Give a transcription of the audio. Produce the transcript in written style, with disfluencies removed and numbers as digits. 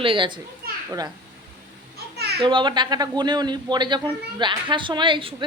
চলে গেছে ওরা। তোর বাবা টাকাটা গুনেও নি, পরে যখন রাখার সময় এই।